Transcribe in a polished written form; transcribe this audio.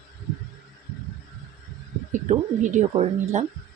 একটু ভিডিও করে নিলাম।